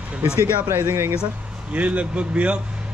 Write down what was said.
इसके क्या प्राइसिंग रहेंगे सर? ये लगभग भैया।